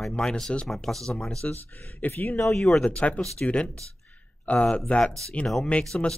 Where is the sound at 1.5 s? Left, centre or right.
Left.